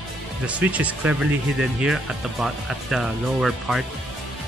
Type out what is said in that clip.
The switch is cleverly hidden here at the lower part.